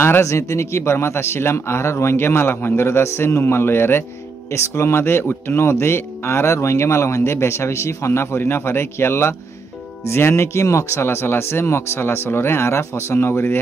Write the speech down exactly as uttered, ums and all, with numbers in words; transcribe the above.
আরা যেতে নাকি বর্মাত আসছিলাম, আরা রোহিঙ্গা মালা হইন্দর আছে নুম্মান লয়ারে স্কুলের মাঝে উঠনো দে। আরা রোহিঙ্গা মালা হইন্দে বেশা বেশি ফন্না ফরি না পারে কিয়াল্লা জিয়ান নাকি মক চলাচল আছে, মক চলাচলরে আরা ফসল নগরী।